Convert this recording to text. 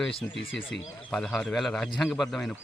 Reservation తీసేసి 16,000 రాజ్యాంగబద్ధమైన.